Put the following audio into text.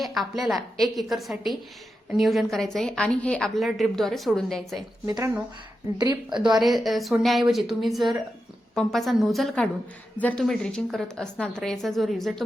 आपल्याला 1 एकरसाठी नियोजन करायचं आहे आणि हे आपल्याला ड्रिपद्वारे सोडून द्यायचं आहे. मित्रांनो, ड्रिपद्वारे सोडण्याऐवजी तुम्ही जर पंपाचा नोझल काढून जर तुम्ही ड्रिचिंग करत असणार तर याचा जो रिझल्ट.